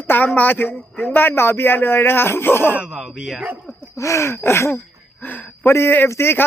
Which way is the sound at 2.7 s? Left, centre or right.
Centre.